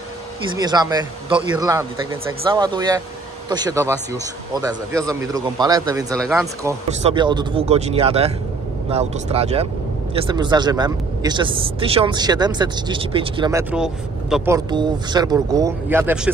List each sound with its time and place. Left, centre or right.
0.6 s speech: centre